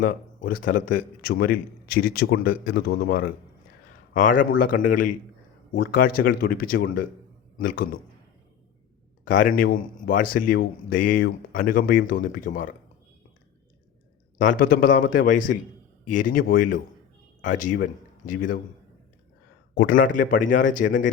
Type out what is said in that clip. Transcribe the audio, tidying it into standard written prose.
ഒരു സ്ഥലത്ത് ചുമരിൽ ചിരിച്ചുകൊണ്ട് എന്ന് തോന്നുമാറ് ആഴമുള്ള കണ്ണുകളിൽ ഉൾക്കാഴ്ചകൾ തുടിപ്പിച്ചുകൊണ്ട് നിൽക്കുന്നു. കാരുണ്യവും വാത്സല്യവും ദയയും അനുകമ്പയും തോന്നിപ്പിക്കുമാറ്. 49-ാമത്തെ വയസ്സിൽ എരിഞ്ഞു പോയല്ലോ ആ ജീവൻ, ജീവിതവും. കുട്ടനാട്ടിലെ പടിഞ്ഞാറെ ചേന്നങ്കരി.